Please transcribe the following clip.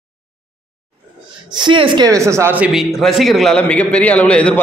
CSK vs RCB ரசிகர்களால் மிகப்பெரிய அளவில் எதிர்பார்க்க.